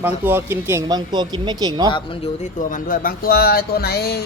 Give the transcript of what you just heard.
บางตัวกินเก่ง บางตัวกินไม่เก่งเนาะ ครับมันอยู่ที่ตัวมันด้วย บางตัวไอ้ตัวไหน